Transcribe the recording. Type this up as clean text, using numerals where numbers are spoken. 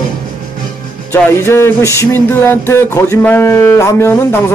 자, 이제 그 시민들한테 거짓말 하면은 당선.